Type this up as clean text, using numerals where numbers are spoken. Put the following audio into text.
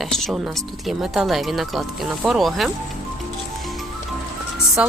Що у нас тут є металеві накладки на пороги.